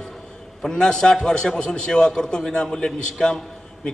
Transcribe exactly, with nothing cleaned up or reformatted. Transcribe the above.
पन्नास साठ वर्षापासून सेवा करतो विनामूल्य, निष्काम. मी.